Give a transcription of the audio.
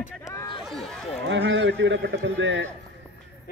அழகாக வெட்டிவிடப்பட்ட பந்து.